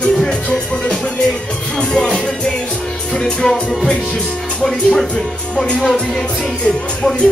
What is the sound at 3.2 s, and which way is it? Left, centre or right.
Music, centre.